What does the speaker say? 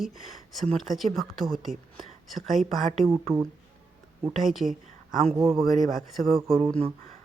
समर्थाचे भक्त होते. सकाळी पहाटे उठायचे, आंघोळ वगैरे बाकी सगळं करून.